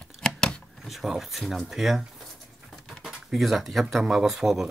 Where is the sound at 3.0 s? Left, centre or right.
Centre.